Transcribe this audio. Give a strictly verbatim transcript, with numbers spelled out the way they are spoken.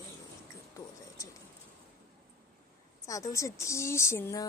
有一个躲在这里，咋都是畸形呢？